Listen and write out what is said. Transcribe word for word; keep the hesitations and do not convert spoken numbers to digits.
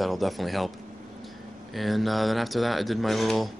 That'll definitely help. And uh, then after that, I did my little